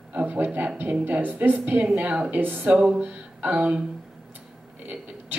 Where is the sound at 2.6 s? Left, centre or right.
Right.